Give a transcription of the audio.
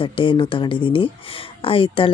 ತಟ್ಟೆಯನ್ನು ತಗೊಂಡಿದ್ದೀನಿ. ಆ ಹಿತ್ತಾಳೆ.